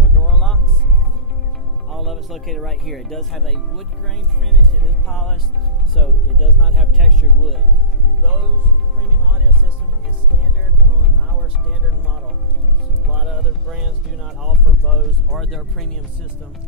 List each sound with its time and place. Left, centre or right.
0.2 s music: centre
1.9 s speech: centre
5.0 s speech: centre
13.1 s speech: centre
14.4 s speech: centre
15.3 s speech: centre